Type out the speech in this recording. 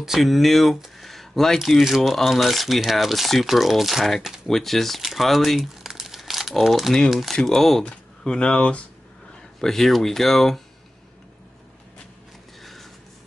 To new, like usual, unless we have a super old pack, which is probably old, new to old. Who knows? But here we go.